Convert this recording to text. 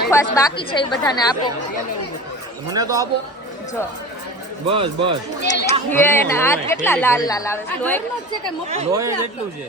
મુખવાસ બાકી છે, એ બધાને આપો. મને તો આપો. જો. બસ બસ. એના હાથ કેટલા લાલ લાલ આવે છે. લોહી. લોહી જેટલું છે.